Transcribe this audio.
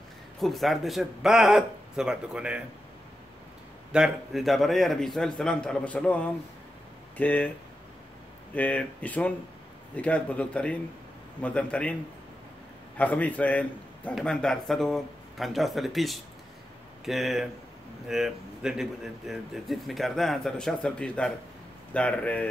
خوب سرد بشه، بعد صحبت بکنه. درباره ربی اسرائیل سلانت علیه السلام که ایشون یکی از بزرگ‌ترین، معظمترین حاکم اسرائیل تقریبا در 150 سال پیش که زندگی زیست می‌کردن، 160 سال پیش در.